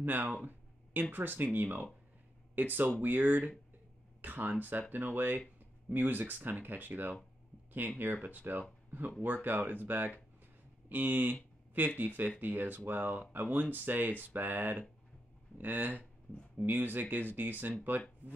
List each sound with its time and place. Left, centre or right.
0.0 s speech: right